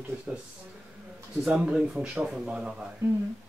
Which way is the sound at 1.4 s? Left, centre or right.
Centre.